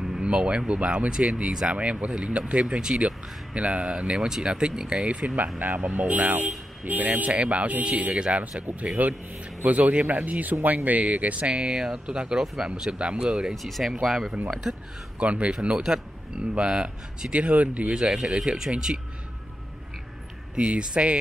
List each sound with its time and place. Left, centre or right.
0.2 s speech: centre
1.7 s speech: right
11.5 s speech: centre
13.6 s speech: centre
15.1 s speech: right
17.3 s speech: right
17.9 s speech: centre
20.5 s speech: right